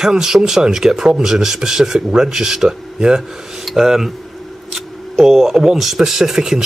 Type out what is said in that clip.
Can sometimes get problems in a specific register, yeah, or one specific